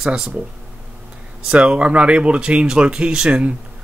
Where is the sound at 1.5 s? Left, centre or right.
Right.